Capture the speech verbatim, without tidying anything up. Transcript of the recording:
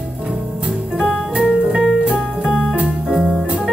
(no speech)